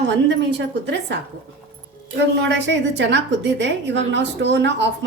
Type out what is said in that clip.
1 ನಿಮಿಷ ಕುದ್ರೆ ಸಾಕು. ಇವಾಗ ನೋಡಾಶ, ಇದು ಚೆನ್ನಾಗಿ ಕುದ್ದಿದೆ. ಇವಾಗ ನಾವು ಸ್ಟೋವ್ನ ಆಫ್.